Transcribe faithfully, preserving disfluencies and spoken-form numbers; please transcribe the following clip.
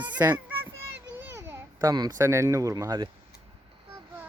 Sen Sevebiliriz. tamam, sen elini vurma hadi. Baba.